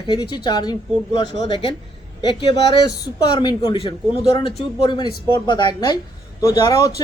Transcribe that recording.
দেখিয়ে দিচ্ছি, চার্জিং পোর্টগুলো সহ দেখেন, একেবারে super mint condition, কোনো ধরনের চুল পরিমাণ স্পট বা দাগ নাই। তো যারা হচ্ছে